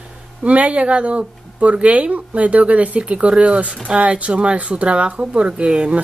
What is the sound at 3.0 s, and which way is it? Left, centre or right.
Speech, right.